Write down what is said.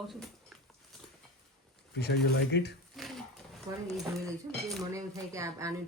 Prisha, you like it? પણ એ જોઈ લઈશું કે મને એવું થાય કે આનું.